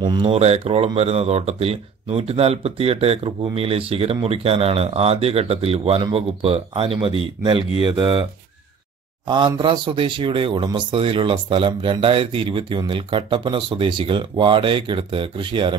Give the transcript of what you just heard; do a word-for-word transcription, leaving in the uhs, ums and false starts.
മുന്നൂറ് ഏക്കറോളം വരുന്ന തോട്ടത്തിൽ നൂറ്റി നാൽപ്പത്തിയെട്ട് ഏക്കർ ഭൂമിയിലെ ശിഖരം മുറിക്കാനാണ് ആദ്യഘട്ടത്തിൽ വനംവകുപ്പ് അനുമതി നൽകിയത്. ആന്ധ്ര സ്വദേശിയുടെ ഉടമസ്ഥതയിലുള്ള സ്ഥലം രണ്ടായിരത്തി ഇരുപത്തിയൊന്നിൽ കട്ടപ്പന സ്വദേശികൾ വാടകയ്ക്കെടുത്ത് കൃഷി ആരംഭിച്ചു.